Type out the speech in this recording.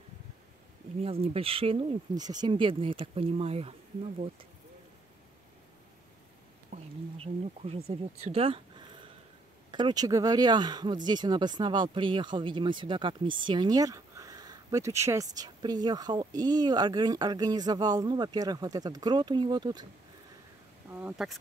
Имел небольшие, ну, не совсем бедные, я так понимаю. Ну вот. Ой, меня Жанлюк уже зовет сюда. Короче говоря, вот здесь он обосновал, приехал, видимо, сюда как миссионер. В эту часть приехал и организовал, ну, во-первых, вот этот грот у него тут, так